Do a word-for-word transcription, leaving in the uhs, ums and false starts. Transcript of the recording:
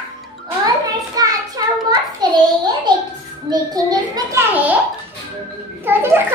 और मैं इसका अच्छा अनबॉक्स करेंगे, देख, देखेंगे इसमें क्या है। तो चलो।